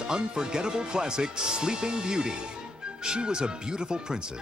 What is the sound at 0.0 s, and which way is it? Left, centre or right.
Speech, centre.